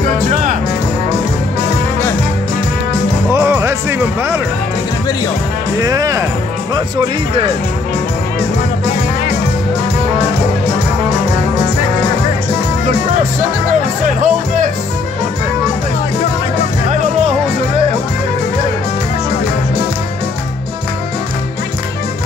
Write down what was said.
Good job. Oh, that's even better. Taking a video. Yeah, that's what he did. The girl, some girl said, hold this. I don't know who's it is. Who's it.